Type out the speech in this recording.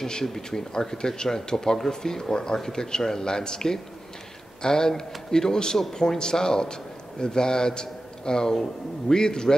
Relationship between architecture and topography, or architecture and landscape. And it also points out that with